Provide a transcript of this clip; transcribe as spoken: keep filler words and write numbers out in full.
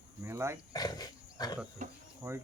মেলায় ক্ষয়ক্ষতি। ক্ষয়।